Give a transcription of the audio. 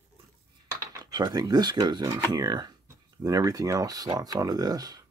So I think this goes in here, then everything else slots onto this.